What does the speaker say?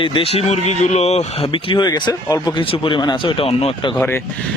এই দেশি মুরগিগুলো বিক্রি হয়ে গেছে, অল্প কিছু পরিমাণে আছে, ওইটা অন্য একটা ঘরে।